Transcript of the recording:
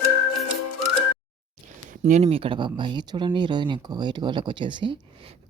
నేను మీ ఇక్కడ అబ్బాయి. చూడండి, ఈరోజు నేను కువైట్ వాళ్ళకి వచ్చేసి.